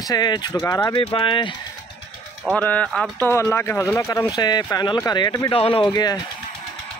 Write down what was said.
से छुटकारा भी पाएँ। और अब तो अल्लाह के फजल करम से पैनल का रेट भी डाउन हो गया है।